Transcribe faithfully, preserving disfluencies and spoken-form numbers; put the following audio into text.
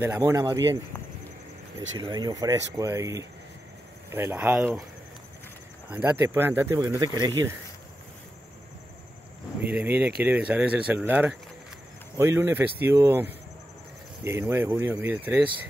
De la mona más bien. El siloeño fresco ahí, relajado. Andate pues, andate porque no te querés ir. Mire, mire, quiere besar ese celular. Hoy lunes festivo diecinueve de junio de dos mil tres.